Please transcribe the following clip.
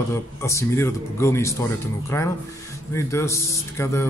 Да асимилира, да погълне историята на Украйна и да, така да.